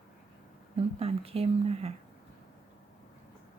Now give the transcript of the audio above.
น้ำตาลเข้มนะคะ